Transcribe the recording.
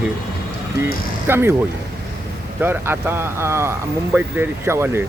ती कमी होईल. तर आता मुंबईतले रिक्षावाले.